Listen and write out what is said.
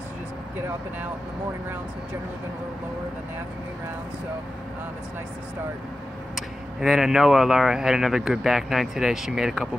To just get up and out. The morning rounds have generally been a little lower than the afternoon rounds, so it's nice to start. And then Anoa Lara had another good back nine today. She made a couple